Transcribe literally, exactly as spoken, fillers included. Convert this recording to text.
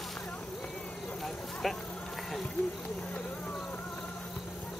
Aspetta.